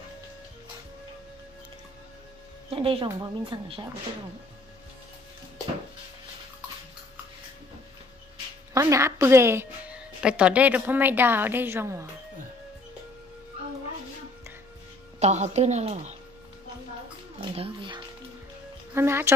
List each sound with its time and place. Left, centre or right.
2.7 s speech: right
8.7 s a woman's voice: centre
15.1 s speech: right
17.6 s a woman's voice: right